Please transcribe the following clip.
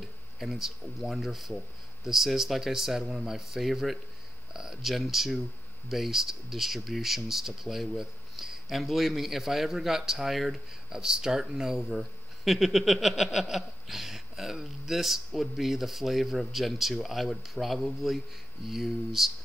And it's wonderful. This is, like I said, one of my favorite Gentoo-based distributions to play with. And believe me, if I ever got tired of starting over, this would be the flavor of Gentoo I would probably use.